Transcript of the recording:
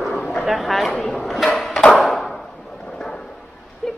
Daar gaat hij.